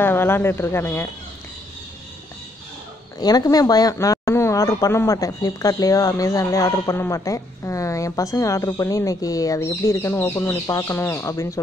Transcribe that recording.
விளாண்டுட்டு இருக்கானுங்க. எனக்குமே பயம், நானும் ஆர்டர் பண்ண மாட்டேன், ஃப்ளிப்கார்ட்லேயோ அமேசான்லேயோ ஆர்டர் பண்ண மாட்டேன். என் பசங்க ஆர்டர் பண்ணி இன்றைக்கி அது எப்படி இருக்குன்னு ஓப்பன் பண்ணி பார்க்கணும் அப்படின்னு சொல்லி.